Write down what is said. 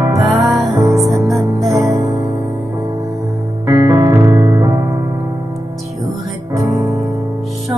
Pas à ma mère. Tu aurais pu.